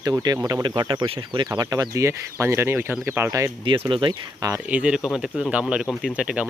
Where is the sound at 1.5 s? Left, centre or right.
Right.